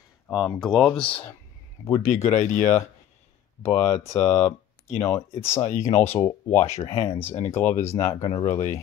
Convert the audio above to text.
Gloves would be a good idea, but you know, it's you can also wash your hands, and a glove is not going to really